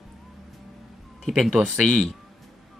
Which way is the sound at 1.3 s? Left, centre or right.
Centre.